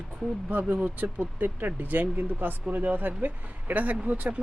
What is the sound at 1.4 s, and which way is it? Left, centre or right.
Speech, right.